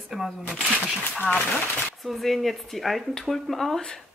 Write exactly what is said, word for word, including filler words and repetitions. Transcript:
Ist immer so eine typische Farbe. So sehen jetzt die alten Tulpen aus.